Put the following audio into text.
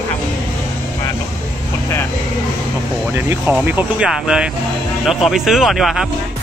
ทำมากับคนแทน โอ้โห เดี๋ยวนี้ของมีครบทุกอย่างเลยเดี๋ยวขอไปซื้อก่อนดีกว่าครับ